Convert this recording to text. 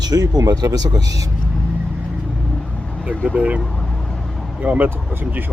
3,5 metra wysokości. Jak gdyby miała 1,80